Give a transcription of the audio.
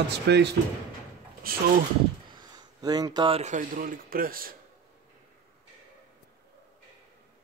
Space to show the entire hydraulic press.